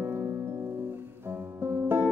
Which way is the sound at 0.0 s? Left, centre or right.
Right.